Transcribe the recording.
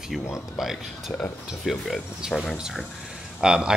you want the bike to feel good, as far as I'm concerned. I